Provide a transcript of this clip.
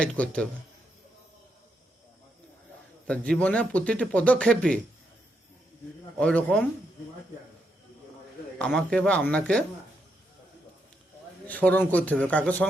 করতে হবে। তার জীবনে প্রতিটি পদক্ষেপই ওই রকম আমাকে বা আপনাকে স্মরণ করতে হবে। কাকে স্মরণ?